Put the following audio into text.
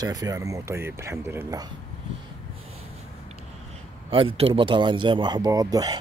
شايف فيها نمو طيب الحمد لله. هذه التربة طبعا زي ما أحب أوضح.